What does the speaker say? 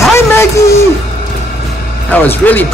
Hi, Maggie! I was really